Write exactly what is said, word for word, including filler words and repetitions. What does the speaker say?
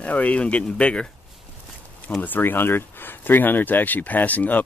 Now we're even getting bigger on the three hundred. three hundred's actually passing up.